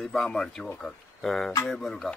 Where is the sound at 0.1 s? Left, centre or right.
Centre.